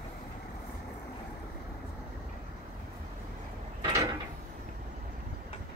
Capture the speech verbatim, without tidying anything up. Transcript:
(no speech)